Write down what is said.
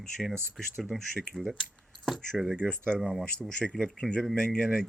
Şeyine sıkıştırdım şu şekilde. Şöyle gösterme amaçlı bu şekilde tutunca bir mengene.